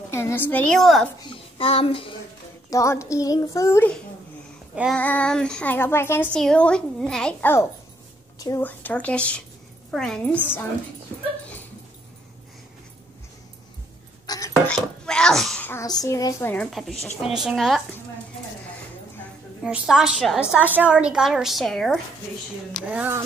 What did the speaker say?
In this video of dog eating food. I hope I can see you night. Oh, two Turkish friends. Well, I'll see you guys later. Peppy's just finishing up. Here's Sasha. Sasha already got her share.